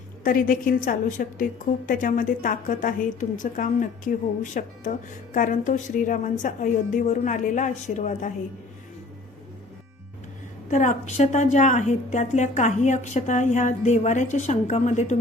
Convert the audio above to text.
तरी देखील चालू शकते. खूप त्याच्यामध्ये ताकद आहे, तुमचं काम नक्की होऊ शकतं, कारण तो श्रीरामांचा अयोध्येवरून आलेला आशीर्वाद आहे. तर अक्षता ज्या आहेत त्यातल्या काही अक्षता ह्या देवाऱ्याच्या शंखामध्ये तुम्ही.